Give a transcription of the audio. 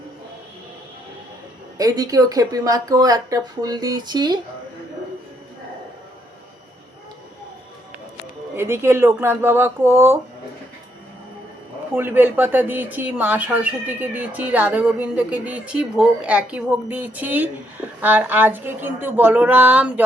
এইদিকেও খেপিমাকেও একটা ফুল দিয়েছি। এদিকে লোকনাথ বাবাকেও ফুল বেলপাতা দিয়েছি, মা সরস্বতীকে দিয়েছি, রাধা গোবিন্দকে দিয়েছি, ভোগ একই ভোগ দিয়েছি। আর আজকে কিন্তু বলরাম।